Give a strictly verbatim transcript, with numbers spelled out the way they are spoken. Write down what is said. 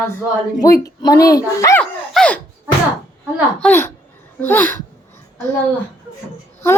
বই মানে আল্লাহ আল্লাহ আল্লাহ আল্লাহ।